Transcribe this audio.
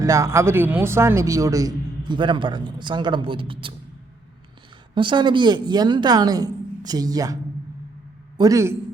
അവർ മൂസാ നബിയോട് വിവരം പറഞ്ഞു, സങ്കടം ബോധിപ്പിച്ചു. മൂസാ നബിയെ എന്താണ് ചെയ്യുക? ഒരു